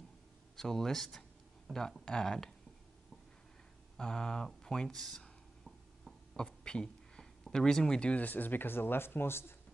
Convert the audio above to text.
So list.add points of P. The reason we do this is because the leftmost